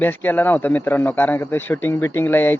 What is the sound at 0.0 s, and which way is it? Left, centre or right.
Speech, left.